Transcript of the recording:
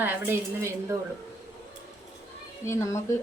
അവിടെ ഇരുന്ന് വെന്തോളും. ഇനി നമുക്ക്